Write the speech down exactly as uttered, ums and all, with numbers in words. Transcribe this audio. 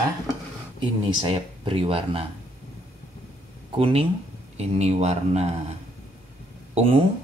Ini saya beri warna kuning, ini warna ungu.